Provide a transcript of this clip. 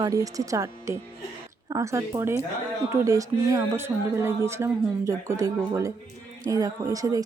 বাড়ি এসেছি 4টে। আসার পরে একটু রেস্ট নিয়ে আবার সন্ধ্যেবেলা গিয়েছিলাম হোমযজ্ঞ দেখবো বলে। এই দেখো এসে।